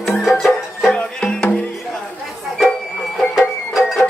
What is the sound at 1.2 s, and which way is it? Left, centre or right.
Music, centre.